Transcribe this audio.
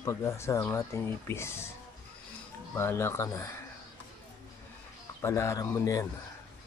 Pag-asa ang ating ipis. Bahala ka na. Kapalaran mo na yan.